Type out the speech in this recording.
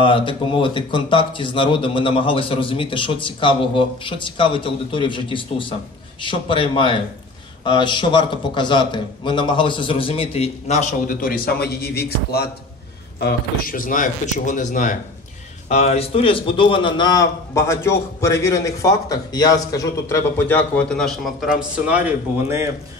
Так би мовити, контакті з народом ми намагалися розуміти, що цікавого, що цікавить аудиторію в житті Стуса, що переймає, що варто показати. Ми намагалися зрозуміти нашу аудиторію, саме її вік, склад, хто що знає, хто чого не знає. Історія збудована на багатьох перевірених фактах. Я скажу, тут треба подякувати нашим авторам сценарію, бо вони